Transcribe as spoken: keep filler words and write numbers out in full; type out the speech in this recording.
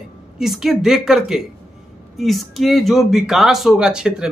इसके देख करके इसके जो विकास होगा क्षेत्र।